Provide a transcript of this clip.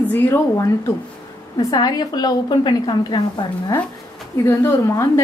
012. இந்த சாரியை ஃபுல்லாக ஓப்பன் பண்ணி காமிக்கிறாங்க பாருங்கள். இது வந்து ஒரு மாந்தன்.